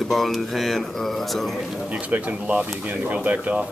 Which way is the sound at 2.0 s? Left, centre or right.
Right.